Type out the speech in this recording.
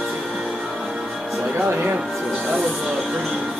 So I gotta hand it to him. That was a pretty